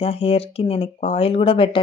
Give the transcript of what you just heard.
హెయిర్కి నేను ఎక్కువ ఆయిల్ కూడా పెట్ట.